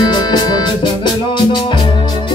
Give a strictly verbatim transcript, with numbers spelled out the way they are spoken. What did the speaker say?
Los tipos de sangre los dos.